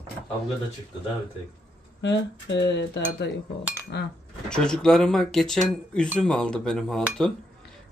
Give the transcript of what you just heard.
Avga da çıktı daha bir tek. He, daha da yok oldu. Ha. Çocuklarıma geçen üzüm aldı benim hatun.